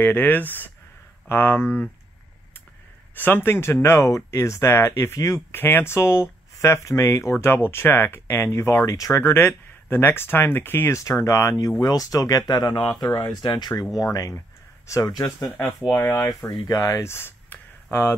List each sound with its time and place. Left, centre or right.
0.0 s speech: left
3.2 s speech: left
5.5 s speech: left
9.2 s speech: left
11.0 s speech: left
11.8 s speech: left
13.9 s speech: left
15.9 s speech: left